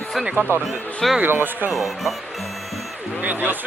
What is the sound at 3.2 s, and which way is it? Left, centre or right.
Speech, right.